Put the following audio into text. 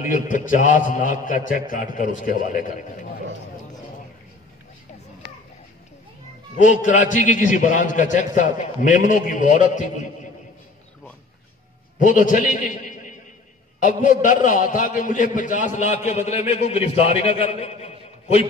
और 50 लाख का चेक काट कर उसके हवाले कर दिया। वो कराची की किसी ब्रांच का चेक था, मेमनों की वो औरत थी कोई, वो तो चली गई। अब वो डर रहा था कि मुझे 50 लाख के बदले में कोई गिरफ्तार ही ना कर ले, कोई।